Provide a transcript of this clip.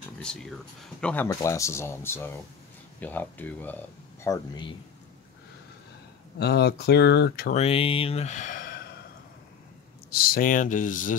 Let me see here. I don't have my glasses on, so you'll have to pardon me. Clear terrain. Sand is